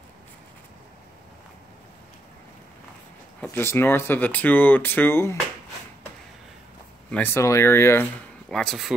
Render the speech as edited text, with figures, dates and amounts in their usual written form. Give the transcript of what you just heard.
Up just north of the 202. Nice little area, lots of food.